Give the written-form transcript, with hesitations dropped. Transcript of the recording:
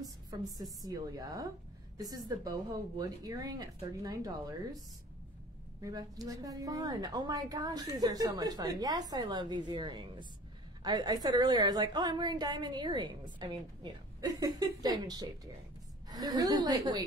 From Cecilia. This is the boho wood earring at $39. Maribeth, do you like that earring? Fun. Oh my gosh, these are so much fun. Yes, I love these earrings. I said earlier, I was like, oh, I'm wearing diamond earrings. I mean, you know, diamond-shaped earrings. They're really lightweight.